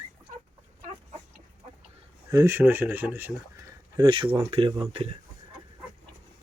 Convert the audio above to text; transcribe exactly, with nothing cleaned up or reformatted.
Hele şuna şuna şuna şuna. Hele şu vampire vampire.